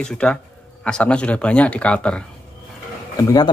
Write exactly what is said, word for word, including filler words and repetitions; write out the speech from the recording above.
Sudah asapnya sudah banyak di kalter. Demikian.